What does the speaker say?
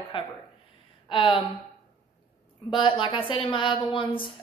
Cover it. But like I said in my other ones,